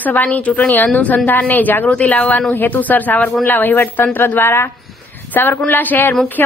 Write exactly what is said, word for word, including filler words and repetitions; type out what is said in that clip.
લોકસભાની ચૂંટણી અનુસંધાને જાગૃતિ લાવવાનું હેતુસર સાવરકુંડલા વહીવટીતંત્ર દ્વારા સાવરકુંડલા શહેર મુખ્ય.